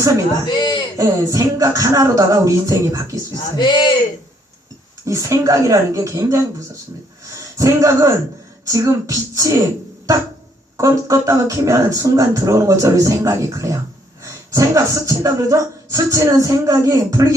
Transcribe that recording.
믿습니다. 예, 생각 하나로다가 우리 인생이 바뀔 수 있어요. 이 생각이라는 게 굉장히 무섭습니다. 생각은 지금 빛이 딱 껐다가 키면 순간 들어오는 것처럼 생각이 그래요. 생각 스친다 그러죠? 스치는 생각이 불기.